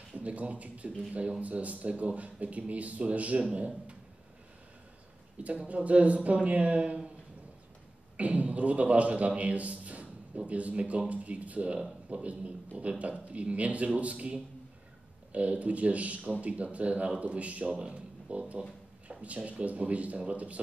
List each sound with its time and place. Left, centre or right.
0.1 s speech: right
5.4 s speech: right
8.2 s a man's voice: right